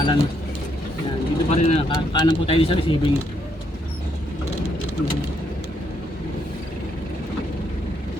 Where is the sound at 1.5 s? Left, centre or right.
Left.